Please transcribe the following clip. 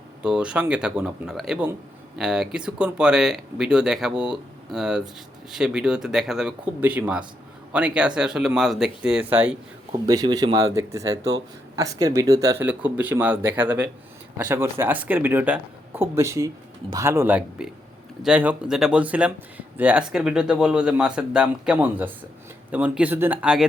তো সঙ্গে থাকুন আপনারা। এবং কিছুক্ষণ পরে ভিডিও দেখাবো, সে ভিডিওতে দেখা যাবে খুব বেশি মাছ। অনেকে আছে আসলে মাছ দেখতে চাই, খুব বেশি বেশি মাছ দেখতে চাই। তো আজকের ভিডিওতে আসলে খুব বেশি মাছ দেখা যাবে। আশা করছি আজকের ভিডিওটা খুব বেশি ভালো লাগবে। যাই হোক, যেটা বলছিলাম যে আজকের ভিডিওতে বলবো যে মাছের দাম কেমন যাচ্ছে। যেমন কিছুদিন আগে।